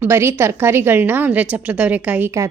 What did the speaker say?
ಬರೀ ತರಕಾರಿಗಳನ್ನ, ಅಂದರೆ ಚಪ್ರದವರೆಕಾಯಿ,